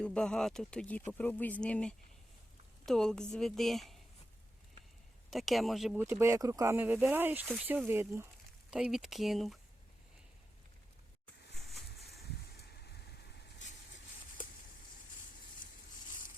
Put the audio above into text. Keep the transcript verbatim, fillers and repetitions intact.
Багато тоді, попробуй з ними толк зведи. Таке може бути, бо як руками вибираєш, то все видно. Та й відкинув.